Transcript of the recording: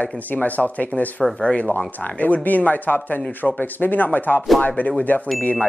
I can see myself taking this for a very long time. It would be in my top 10 nootropics, maybe not my top 5, but it would definitely be in my